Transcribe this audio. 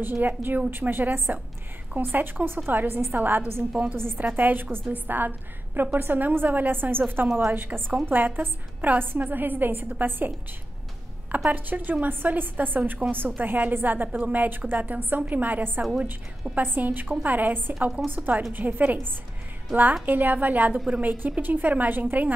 De última geração. Com 7 consultórios instalados em pontos estratégicos do estado, proporcionamos avaliações oftalmológicas completas, próximas à residência do paciente. A partir de uma solicitação de consulta realizada pelo médico da Atenção Primária à Saúde, o paciente comparece ao consultório de referência. Lá, ele é avaliado por uma equipe de enfermagem treinada.